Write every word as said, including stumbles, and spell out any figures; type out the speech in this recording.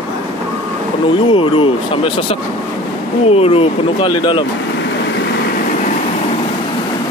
Penuh, waduh, sampai sesek. Waduh, penuh kali dalam.